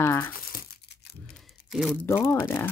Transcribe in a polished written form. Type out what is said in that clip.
Eudora.